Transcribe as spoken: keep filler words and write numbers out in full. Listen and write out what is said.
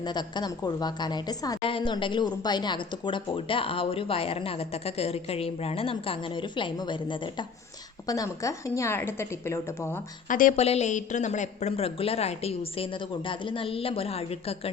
വരുന്നതൊക്കെ നമുക്ക് ഒഴിവാക്കാനായിട്ട് സാധിക്കും. എന്നുണ്ടെങ്കിൽ ഉറുമ്പ് അതിനകത്ത് കൂടെ പോയിട്ട് ആ ഒരു വയറിനകത്തൊക്കെ കയറി കഴിയുമ്പോഴാണ് നമുക്ക് അങ്ങനെ ഒരു ഫ്ലെയിം വരുന്നത് കേട്ടോ. അപ്പോൾ നമുക്ക് ഇനി അടുത്ത ടിപ്പിലോട്ട് പോവാം. അതേപോലെ ലൈറ്റർ നമ്മൾ എപ്പോഴും റെഗുലറായിട്ട് യൂസ് ചെയ്യുന്നത് കൊണ്ട് അതിൽ നല്ലപോലെ അഴുക്കൊക്കെ.